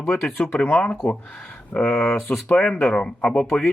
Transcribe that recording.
Робити цю приманку суспендером або повільно.